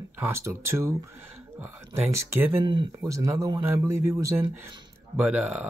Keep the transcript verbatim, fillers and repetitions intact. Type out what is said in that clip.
Hostel two, uh, Thanksgiving was another one I believe he was in. But uh,